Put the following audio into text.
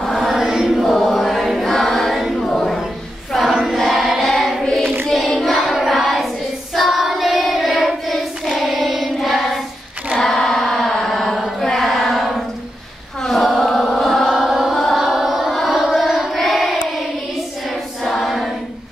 Unborn, unborn, from that everything arises, solid earth is tamed as plough ground. Ho, ho, ho, ho, the great Easter sun.